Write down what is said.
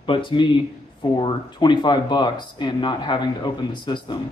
But to me, for 25 bucks and not having to open the system,